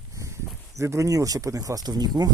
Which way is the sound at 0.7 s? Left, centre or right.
Right.